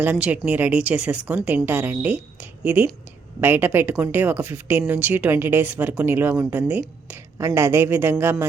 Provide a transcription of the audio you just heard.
అల్లం చట్నీ రెడీ చేసేసుకొని తింటారండి. ఇది బయట పెట్టుకుంటే ఒక 15 నుంచి 20 డేస్ వరకు నిల్వ ఉంటుంది. అండ్ అదేవిధంగా.